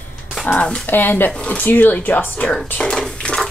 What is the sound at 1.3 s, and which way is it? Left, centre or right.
Speech, left.